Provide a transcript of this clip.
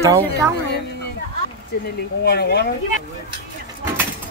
Jenny.